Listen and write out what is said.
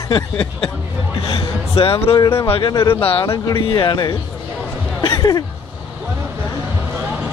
സാംറോയുടെ മകൻ ഒരു നാണം കുടുങ്ങിയാണ്.